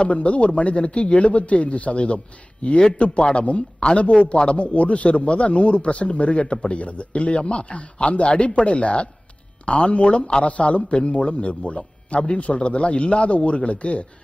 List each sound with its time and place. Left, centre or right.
0.0 s a man's voice: left